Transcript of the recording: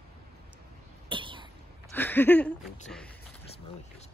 Idiot. Sorry. Smiley face.